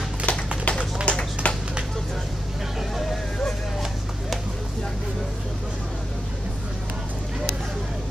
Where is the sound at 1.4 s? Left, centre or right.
Left.